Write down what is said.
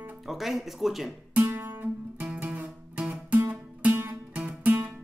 Ok, escuchen.